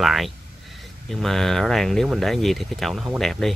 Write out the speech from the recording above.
Lại. Nhưng mà rõ ràng nếu mình để gì thì cái chậu nó không có đẹp đi.